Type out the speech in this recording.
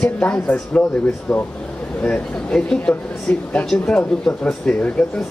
70 esplode questo, e tutto si è accentrato tutto a Trastevere, perché a